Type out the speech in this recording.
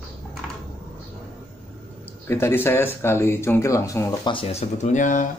Oke, tadi saya sekali cungkil langsung lepas ya. Sebetulnya